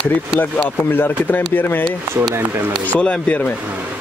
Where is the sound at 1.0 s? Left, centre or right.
Left.